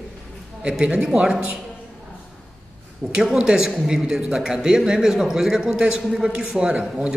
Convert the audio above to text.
É pena de morte. O que acontece comigo dentro da cadeia não é a mesma coisa que acontece comigo aqui fora, onde